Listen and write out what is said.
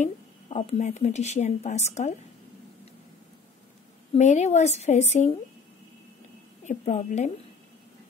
Of mathematician Pascal. Mary was facing a problem.